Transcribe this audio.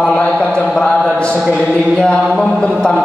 Malaikat yang berada di sekelilingnya membentang.